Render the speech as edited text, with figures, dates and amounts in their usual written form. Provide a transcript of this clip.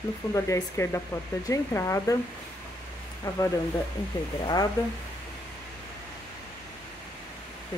No fundo ali à esquerda a porta de entrada, a varanda integrada.